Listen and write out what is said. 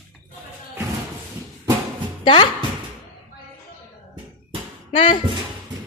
จ้ะ นะ